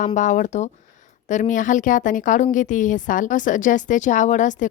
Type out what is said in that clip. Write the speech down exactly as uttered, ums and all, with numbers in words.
आंबा आवडतो. तर मी हलक्या हाताने काढून घेते हे साल. असं जास्त त्याची आवड असते.